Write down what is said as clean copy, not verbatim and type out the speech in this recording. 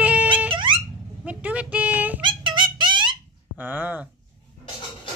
मिट्टू बेटे। हाँ।